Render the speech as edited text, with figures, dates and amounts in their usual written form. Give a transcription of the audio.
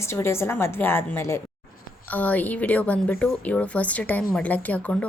Next videos ಎಲ್ಲ ಮದುವೆ ಆದಮೇಲೆ. ಈ ವಿಡಿಯೋ ಬಂದುಬಿಟ್ಟು ಇವಳು ಫಸ್ಟ್ ಟೈಮ್ ಮಡ್ಲಕ್ಕಿ ಹಾಕ್ಕೊಂಡು.